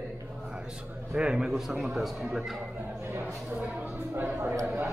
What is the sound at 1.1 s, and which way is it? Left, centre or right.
A man's voice, centre.